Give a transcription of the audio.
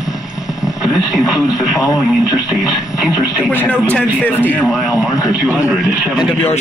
This includes the following interstates. Interstate There was no 1050. Near mile marker 270. NWR.